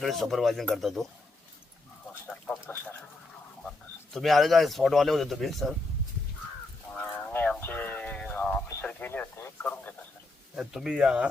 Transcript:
Supervising करता तो. हो सर, बघतो सर, बघतो सर. तुम्ही आले का? स्पॉटवाले होते तुम्ही सर? नाही, आमचे ऑफिसर गेले होते, करून घेतो सर. नाही, तुम्ही या.